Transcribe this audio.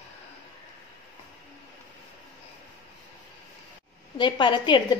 ഇതേ പരത്തി എടുത്തിട്ട്.